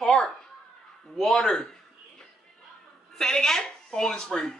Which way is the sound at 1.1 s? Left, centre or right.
Centre.